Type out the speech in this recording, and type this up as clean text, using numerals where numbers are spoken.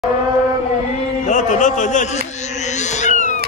Nato, nato, ne?